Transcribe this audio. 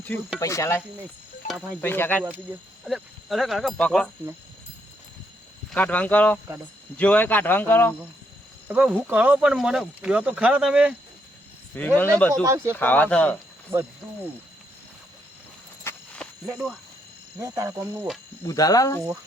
પૈસા લાય, પૈસા કાઢ. અરે કાકા, પકડો, કાઢવાન કરો. કાઢો. જો હોય કાઢવાન કરો. હવે હું કરો પણ મને કયો તો ખરા તમે. વિમલ ને બધું ખાવા થ. બધું લે ડોહા, લે તારા કોમનું હોય. બુધાલાલ.